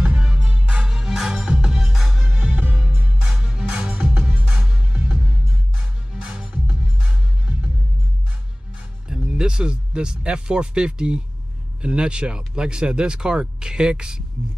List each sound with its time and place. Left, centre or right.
0.0 s music: right
0.8 s music: centre
2.0 s music: centre
2.4 s music: right
3.3 s music: centre
3.9 s music: right
9.1 s speech: centre